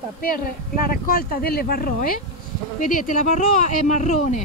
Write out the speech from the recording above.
Per la raccolta delle varroe, vedete, la varroa è marrone.